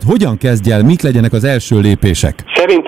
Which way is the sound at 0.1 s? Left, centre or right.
Centre.